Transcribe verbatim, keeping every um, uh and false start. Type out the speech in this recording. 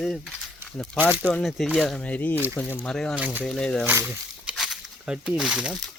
அந்த பார்த்தோன்னே தெரியாத மாதிரி கொஞ்சம் மறைவான முறையில் இதை அவங்க கட்டி இருக்கணும்.